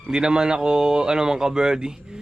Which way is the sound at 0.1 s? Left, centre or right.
Centre.